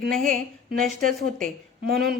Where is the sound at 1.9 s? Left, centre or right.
Right.